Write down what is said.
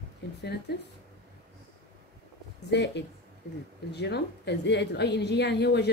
Infinitive زائد ال gerund زائد ال ing، يعني هو.